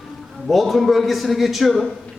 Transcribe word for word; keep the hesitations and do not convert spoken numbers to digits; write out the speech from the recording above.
Bodrum bölgesine geçiyorum.